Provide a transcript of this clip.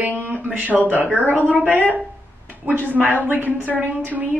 Michelle Duggar a little bit, which is mildly concerning to me.